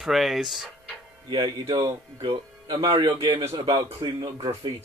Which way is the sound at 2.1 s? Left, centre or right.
Right.